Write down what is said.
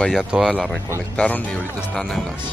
Ya toda la recolectaron y ahorita están en las